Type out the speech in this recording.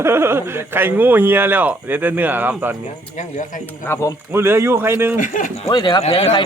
ไข่งูเฮียแล้วเหลือแต่เนื้อครับตอนนี้ ยังเหลือใครหนึ่ง ครับผม งูเหลืออยู่ไข่หนึ่ง โอ้ยเดี๋ยวครับเดี๋ยวใคร